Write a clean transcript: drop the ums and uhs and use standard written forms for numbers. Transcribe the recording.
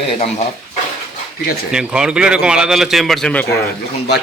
এরম ভাব, ঠিক আছে। ঘরগুলো এরকম আলাদা আলাদা চেম্বার চেম্বার করে। হ্যাঁ, যখন বাচ্চা।